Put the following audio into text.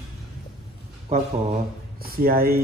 Quang phó CIA.